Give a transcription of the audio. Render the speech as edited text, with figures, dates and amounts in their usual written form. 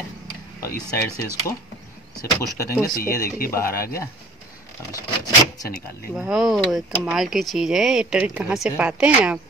और इस साइड से इसको से पुश करेंगे तो ये देखिए बाहर आ गया। अब इसको ऐसे से निकाल लेंगे। बहुत कमाल की चीज़ है ये, ट्रिक कहाँ से पाते हैं आप?